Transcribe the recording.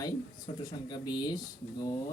ছোট সংখ্যা 20 গুণ।